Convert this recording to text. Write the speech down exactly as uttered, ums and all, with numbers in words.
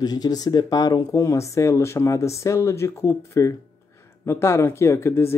Gente, eles se deparam com uma célula chamada célula de Kupffer. Notaram aqui, ó, que eu desenhei?